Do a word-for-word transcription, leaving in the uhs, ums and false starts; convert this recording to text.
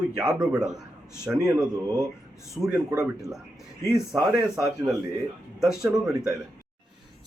ಯಾರನ್ನೂ ಬಿಡಲ್ಲ. ಶನಿ ಅನ್ನೋದು ಸೂರ್ಯನ್ ಕೂಡ ಬಿಟ್ಟಿಲ್ಲ. ಈ ಸಾಡೆ ಸಾತಿನಲ್ಲಿ ದರ್ಶನ ನಡೀತಾ ಇದೆ.